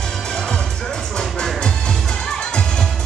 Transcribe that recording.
I'm a gentleman.